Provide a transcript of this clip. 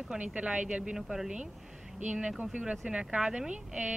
Con i telai di Albino Parolin in configurazione Academy e